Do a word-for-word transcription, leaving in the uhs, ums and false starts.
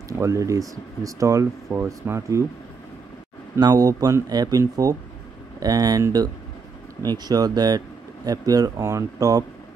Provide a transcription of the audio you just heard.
Already is installed for SmartView. Now open app info and make sure that appear on top.